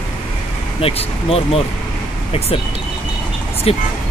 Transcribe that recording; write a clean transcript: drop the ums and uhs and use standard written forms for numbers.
Next, more, more, accept, skip.